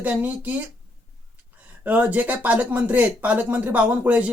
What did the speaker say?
त्यांनी की जे काही पालकमंत्री आहेत, पालकमंत्री बावनकुळे.